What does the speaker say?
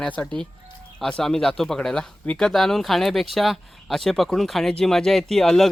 खाण्यासाठी असं आम्ही जातो पकडायला. विकत आणून खाण्यापेक्षा असे पकडून खाण्याची मजा आहे ती अलग.